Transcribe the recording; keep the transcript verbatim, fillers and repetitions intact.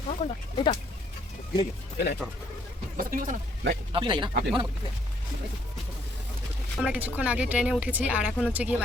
এটা। আমরা কিছুক্ষণ আগে ট্রেনে উঠেছি, আর এখন হচ্ছে গিয়ে।